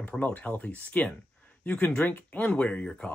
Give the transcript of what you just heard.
And promote healthy skin. You can drink and wear your coffee.